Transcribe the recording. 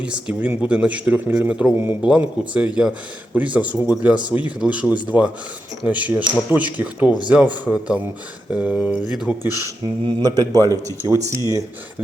Різків. Він буде на 4-мм бланку. Це я порізав сугубо для своїх. Лишилось два ще шматочки. Хто взяв, там відгуки ж на 5 балів тільки. Оці.